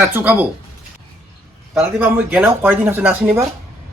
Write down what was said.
চুকাবো। তারা দিবা মুই গেনাও কয়দিন হচ্ছে না আসিনিবার।